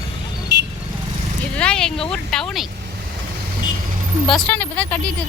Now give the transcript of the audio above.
இதுதான் எங்கள் ஊர் town. Bus stand இப்போ தான் கட்டிட்டு.